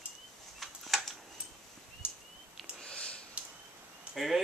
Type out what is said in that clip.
Are you ready?